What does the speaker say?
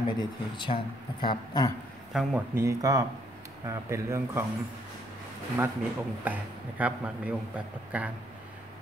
Meditation นะครับอ่ะทั้งหมดนี้ก็ เป็นเรื่องของ มรรคมีองค์8นะครับมรรคมีองค์8ประการ